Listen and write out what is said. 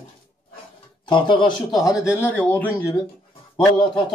Tahta kaşık da hani derler ya odun gibi. Vallahi tahta.